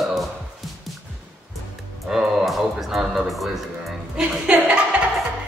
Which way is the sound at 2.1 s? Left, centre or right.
Centre.